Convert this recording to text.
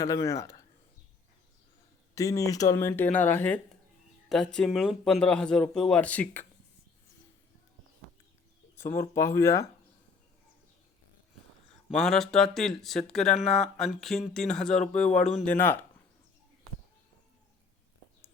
मिळणार. तीन इन्स्टॉलमेंट येणार आहेत, त्याचे मिळून 15,000 रुपये वार्षिक. समोर पाहूया. महाराष्ट्रातील शेतकऱ्यांना आणखीन 3,000 रुपये वाढवून देणार.